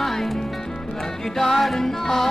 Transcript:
Love you, darling.